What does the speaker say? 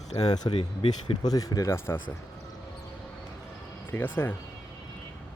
Sorry 20 fit 25 ফিটের রাস্তা আছে, ঠিক আছে।